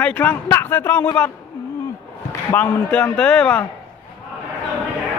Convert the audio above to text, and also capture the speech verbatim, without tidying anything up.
ហើយខ្លាំងដាក់ខ្សែត្រង់មួយបាទ បាំងមិនទាន់ទេបាទ។